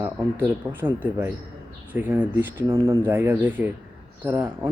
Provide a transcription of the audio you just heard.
অন্তরে প্রশান্তি পায়। সেখানে দৃষ্টিনন্দন জায়গা দেখে তারা।